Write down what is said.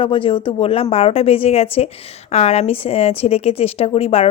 যেহেতু বললাম 12টা বেজে গেছে, আর আমি ছেলেকে চেষ্টা করি 12।